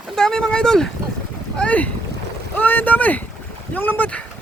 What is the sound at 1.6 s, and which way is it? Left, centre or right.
Speech, left.